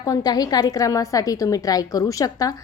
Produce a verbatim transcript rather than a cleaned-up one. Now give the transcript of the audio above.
कोणत्याही कार्यक्रमासाठी तुम्ही ट्राय करू शकता.